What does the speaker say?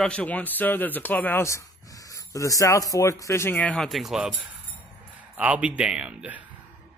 Structure once served as a clubhouse for the South Fork Fishing and Hunting Club. I'll be damned.